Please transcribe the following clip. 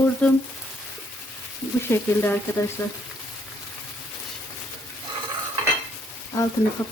Yoğurdum. Bu şekilde arkadaşlar. Altını